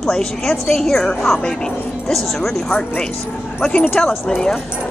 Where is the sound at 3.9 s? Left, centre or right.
Centre.